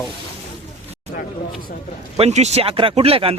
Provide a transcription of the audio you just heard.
2511. कुठला आहे कांदा?